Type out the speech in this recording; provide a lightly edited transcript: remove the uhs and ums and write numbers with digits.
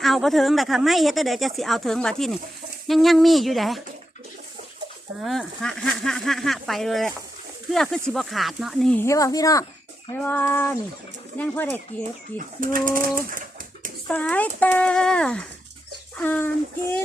เอาบ่ถึงแต่ข้างในเฮ็ดแต่เดี๋ยวจะสิเอาถึงบ่ที่นี่ ยังมีอยู่เด้ เออฮะฮะฮะฮะฮะไปเลยแหละเพื่อคือสิบ่ขาดเนาะนี่เห็นบ่พี่น้องเห็นบ่นี่ยังพอได้เก็บกินอยู่ สายตา อ่านกิ